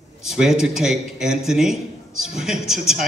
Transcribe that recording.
Swear to take Anthony. Swear to take.